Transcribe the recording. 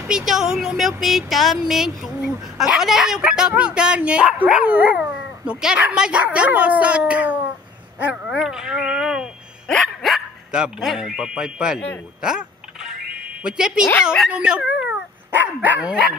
Pisou no meu pensamento. Agora eu que tô pisando em tu. Não quero mais essa moça. Tá bom, papai parou, tá? Você pisou no meu... Tá bom.